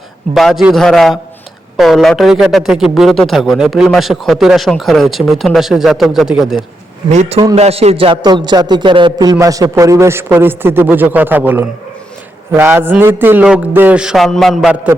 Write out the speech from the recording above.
বাজি ধরা ও লটারি কাটা থেকে বিরত থাকুন। এপ্রিল মাসে ক্ষতির আশঙ্কা রয়েছে মিথুন রাশির জাতক জাতিকাদের। মিথুন রাশির জাতক জাতিকারা এপ্রিল মাসে পরিবেশ পরিস্থিতি বুঝে কথা বলুন। রাজনীতি লোকদের সম্মান বাড়তে।